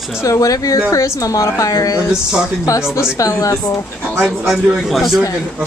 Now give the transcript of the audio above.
So whatever your charisma modifier is, I'm just talking to nobody. plus the spell level. I'm doing a